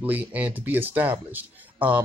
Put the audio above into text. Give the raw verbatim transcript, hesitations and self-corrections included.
and to be established. Um,